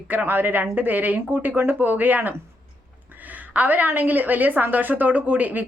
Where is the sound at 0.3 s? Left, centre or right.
Right.